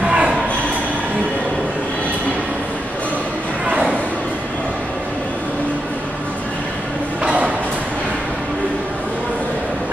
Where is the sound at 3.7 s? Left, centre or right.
Right.